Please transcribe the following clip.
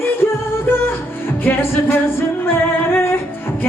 Guess it doesn't matter.